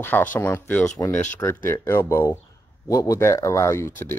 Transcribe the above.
How someone feels when they scrape their elbow, what would that allow you to do?